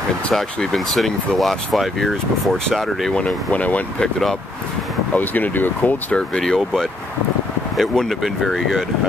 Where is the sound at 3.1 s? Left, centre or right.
Left.